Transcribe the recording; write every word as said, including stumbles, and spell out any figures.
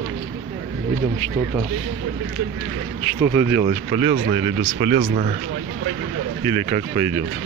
Будем что-то что-то делать полезное или бесполезное, или как пойдет.